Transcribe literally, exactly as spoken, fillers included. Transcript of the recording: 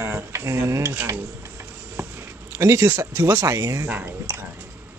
อืม คัน อันนี้ถือถือว่าใสนะ สายสาย